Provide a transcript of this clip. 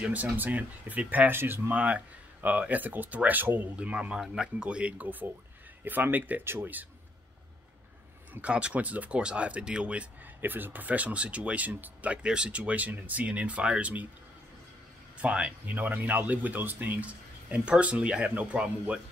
You understand what I'm saying? If it passes my ethical threshold in my mind, I can go ahead and go forward. If I make that choice, the consequences, of course, I have to deal with. If it's a professional situation, like their situation, and CNN fires me, fine. You know what I mean? I'll live with those things. And personally, I have no problem with what